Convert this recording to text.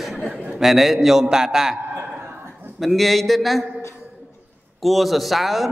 មែនទេញោមតាតា? មិនងាយទេណា គួរសរសើរ។